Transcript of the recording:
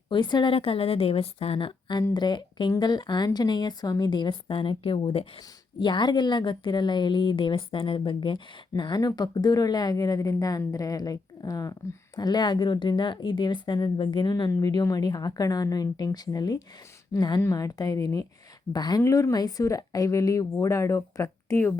ಹೊಯ್ಸಳರ ಕಾಲದ ದೇವಸ್ಥಾನ ಅಂದರೆ ಕೆಂಗಲ್ ಆಂಜನೇಯ ಸ್ವಾಮಿ ದೇವಸ್ಥಾನಕ್ಕೆ ಹೋದೆ. ಯಾರಿಗೆಲ್ಲ ಗೊತ್ತಿರಲ್ಲ ಹೇಳಿ ಈ ದೇವಸ್ಥಾನದ ಬಗ್ಗೆ? ನಾನು ಪಕ್ಕದೂರಲ್ಲೇ ಆಗಿರೋದ್ರಿಂದ, ಅಂದರೆ ಲೈಕ್ ಅಲ್ಲೇ ಆಗಿರೋದ್ರಿಂದ ಈ ದೇವಸ್ಥಾನದ ಬಗ್ಗೆನೂ ನಾನು ವಿಡಿಯೋ ಮಾಡಿ ಹಾಕೋಣ ಅನ್ನೋ ಇಂಟೆನ್ಷನಲ್ಲಿ ನಾನು ಮಾಡ್ತಾಯಿದ್ದೀನಿ. ಬ್ಯಾಂಗ್ಳೂರು ಮೈಸೂರು ಹೈವೇಲಿ ಓಡಾಡೋ ಪ್ರತಿಯೊಬ್ಬ.